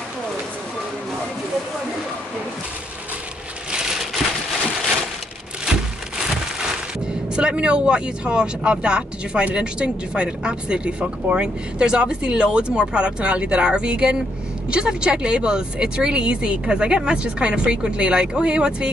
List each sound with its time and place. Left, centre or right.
3.7 s crumpling: centre
7.3 s speech: centre